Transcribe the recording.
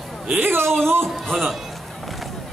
笑顔の花。